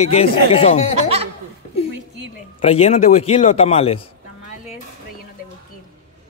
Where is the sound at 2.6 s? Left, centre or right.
Left.